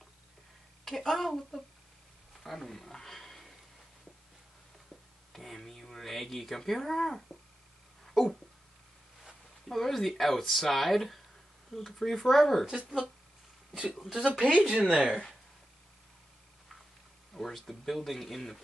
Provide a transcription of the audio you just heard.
Okay, oh, what the... I don't know. Damn you, laggy computer! Oh! Oh, there's the outside. Looking for you forever. Just look. There's a page in there. Where's the building in the